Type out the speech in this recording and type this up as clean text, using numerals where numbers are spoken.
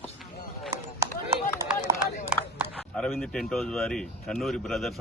Arvind tent house వారి Kannuri brothers.